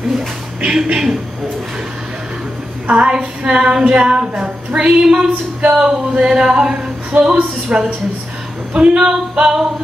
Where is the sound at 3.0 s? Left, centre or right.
Right.